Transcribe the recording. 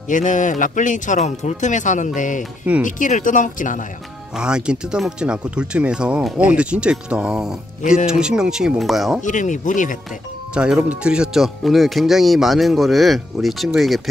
얘는 락블링처럼 돌틈에 사는데 이끼를 뜯어먹진 않아요. 아, 이끼는 뜯어먹진 않고 돌틈에서. 네. 근데 진짜 이쁘다. 이게 정식 명칭이 뭔가요? 이름이 무늬 횟대. 자, 여러분들 들으셨죠? 오늘 굉장히 많은 거를 우리 친구에게.